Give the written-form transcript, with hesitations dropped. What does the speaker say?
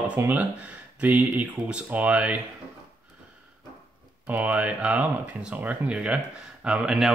The formula, V equals I R, my pen's not working, there we go. And now